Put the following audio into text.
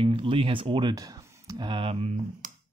Lee has ordered.